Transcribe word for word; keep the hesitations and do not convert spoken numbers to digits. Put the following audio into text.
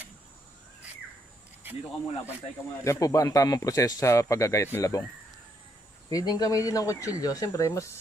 Dito ka muna, bantay ka muna. Yan po ba ang tamang proseso sa paggagayat ng labong? Pwedeng gamitin ng kutsilyo. Siyempre, mas